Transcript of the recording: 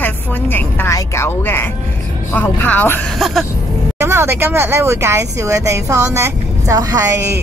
係歡迎帶狗嘅。哇，好拋！咁我哋今日咧會介紹嘅地方呢，就係。